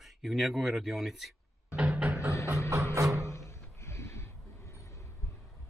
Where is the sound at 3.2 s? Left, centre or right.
Left.